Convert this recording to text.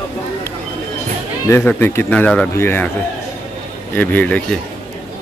देख सकते हैं कितना ज़्यादा भीड़ है यहाँ से, ये भीड़ देखिए।